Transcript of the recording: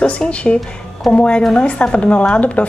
Eu senti como o Hélio não estava do meu lado para eu